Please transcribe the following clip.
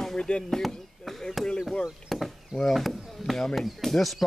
We didn't use it. It really worked. Well, yeah, I mean, this.